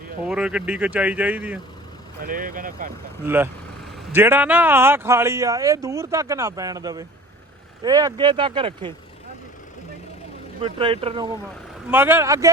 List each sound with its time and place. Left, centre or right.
0.3 s speech: centre
2.2 s speech: right
3.2 s speech: centre
10.6 s speech: centre
11.9 s speech: centre